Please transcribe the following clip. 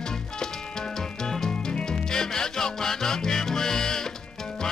Emejọkwa na kemwe.